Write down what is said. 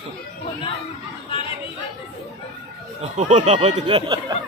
ও।